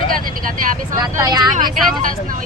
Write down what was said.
కాదండి, గత 50 సంవత్సరాల నుంచి మేము అక్కడే చేస్తున్నాం.